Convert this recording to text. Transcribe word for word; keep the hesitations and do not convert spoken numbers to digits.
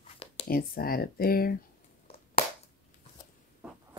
Inside of there.